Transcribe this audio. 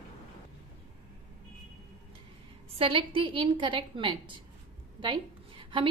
Select the incorrect match, right? हमें